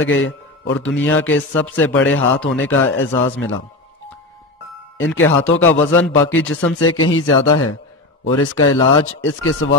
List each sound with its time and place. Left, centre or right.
0.0 s a man's voice: left
4.9 s a man's voice: left